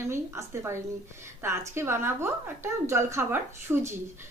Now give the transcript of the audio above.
আমি আসতে পারিনি। তা আজকে বানাবো একটা জলখাবার, সুজি।